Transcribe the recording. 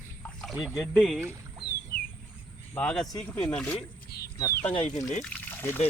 ఈ గడ్డి బాగా సీకిపోయిందండి, మెత్తంగా అయిపోయింది గడ్డి.